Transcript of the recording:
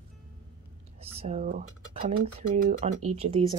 So coming through on each of these, and